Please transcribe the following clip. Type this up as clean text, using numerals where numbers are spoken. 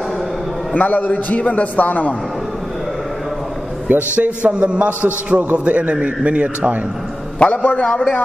എന്നാൽ അതൊരു ജീവന്റെ സ്ഥാനമാണ്. You are safe from the master stroke of the enemy many a time. പലപ്പോഴും അവിടെ.